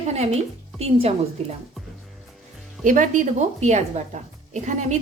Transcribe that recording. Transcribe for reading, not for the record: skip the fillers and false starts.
এখানে আমি 3 চামচ দিলাম। এবার দিয়ে দেবো পেঁয়াজ বাটা। এখানে আমি